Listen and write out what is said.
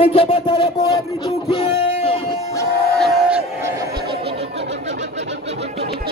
Que a batalha é boa, grita o quê?